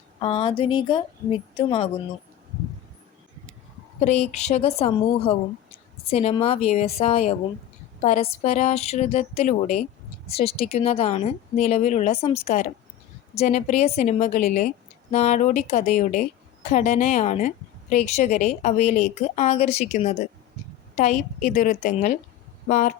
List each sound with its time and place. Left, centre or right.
0.2 s a woman's voice: left
4.0 s a woman's voice: left